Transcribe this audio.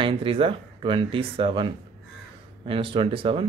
9 3 are 27, minus 27.